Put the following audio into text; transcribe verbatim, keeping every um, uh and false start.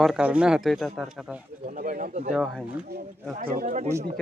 হওয়ার কারণে হয়তো এটা তার কাটা দেওয়া হয়নি। তো ওইদিকে।